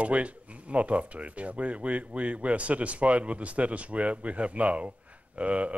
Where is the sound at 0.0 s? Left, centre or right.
Right.